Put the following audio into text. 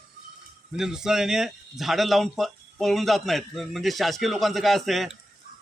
म्हणजे नुसतं यांनी झाडं लावून पळून जात नाहीत. म्हणजे शासकीय लोकांचं काय असतंय?